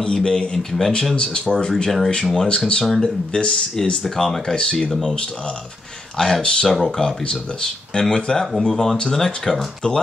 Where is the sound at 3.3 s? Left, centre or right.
Left.